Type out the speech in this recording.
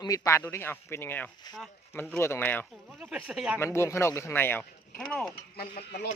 มีดปาดดูดิเอาเป็นยังไงเอา มันรั่วตรงไหนเอา มันก็เป็นสายยาง มันบวมข้างนอกหรือข้างในเอา ข้างนอก มันร่อน